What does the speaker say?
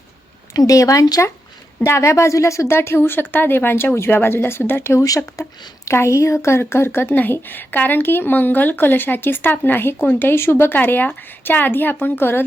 देवांच्या डाव्या बाजूला सुद्धा ठेवू शकता, देवांच्या उजव्या बाजूला सुद्धा ठेवू शकता, काहीही हरकत नाही. कारण की मंगल कलशाची स्थापना ही कोणत्याही शुभ कार्याच्या आधी आपण करत.